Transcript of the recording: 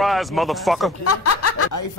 Surprise, motherfucker.